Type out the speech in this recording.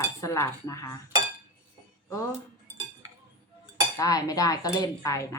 สลับนะคะ โอ้ ได้ไม่ได้ก็เล่นไปนะ